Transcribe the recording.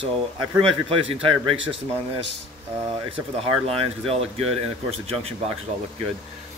So I pretty much replaced the entire brake system on this, except for the hard lines, because they all look good, and of course the junction boxes all look good.